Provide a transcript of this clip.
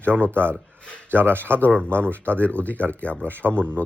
জনতার যারা সাধারণ মানুষ তাদের অধিকারকে আমরা সমুন্নত।